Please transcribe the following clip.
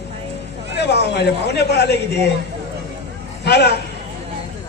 अरे बाबा, माझ्या पाहुणे पळाले किती झाला.